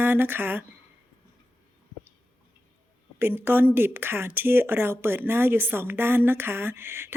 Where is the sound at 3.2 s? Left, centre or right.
Right.